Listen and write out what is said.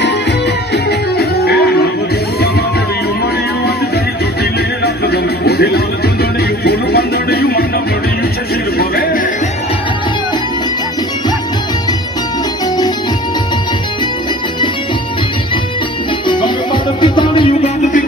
લાલ ચુંદડિયું ફૂલ પાંદડિયું માનવડિયું છે શિર પરે. તાળીયું.